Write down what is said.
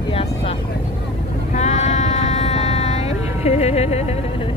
Biasa. Hai.